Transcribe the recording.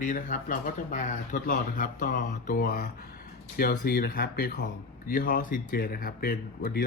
นี้นะครับเราก็จะมาทดลองนะครับต่อตัว PLC นะครับเป็นของยี่ห้อ CJ นะครับเป็นวันนี้